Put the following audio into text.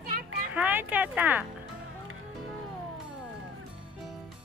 生えちゃった。